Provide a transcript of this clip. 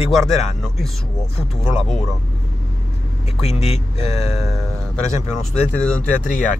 Riguarderanno il suo futuro lavoro. E quindi, per esempio, uno studente di odontoiatria